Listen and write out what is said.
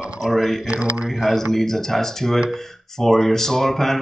It already has leads attached to it for your solar panel.